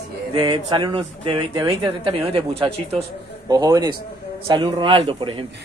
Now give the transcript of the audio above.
Salen unos de 20 a 30 millones de muchachitos o jóvenes, sale un Ronaldo, por ejemplo.